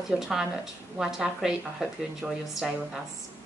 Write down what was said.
With your time at Waitakere, I hope you enjoy your stay with us.